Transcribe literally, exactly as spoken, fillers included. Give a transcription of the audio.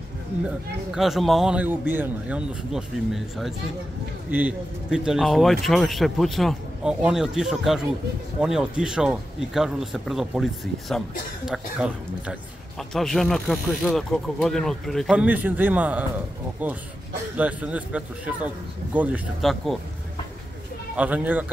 Kažu, ma ona je ubijena. I onda su došli milicajci i pitali su A ovaj me. čovek što je pucao? On je otišao, kažu, on je otišao i kažu da se predao policiji sam. Tako kažu milicajci. A ta žena kako izgleda, koliko godina otprilike ima? Pa mislim da ima oko, da je sedamdeset peto, šesto godište tako, a za njega